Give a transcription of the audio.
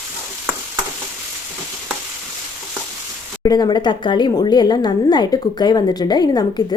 ഇവിടെ നമ്മുടെ തക്കാളിയും ഉള്ളിയെല്ലാം നന്നായിട്ട് കുക്കായി വന്നിട്ടുണ്ട്. ഇനി നമുക്കിത്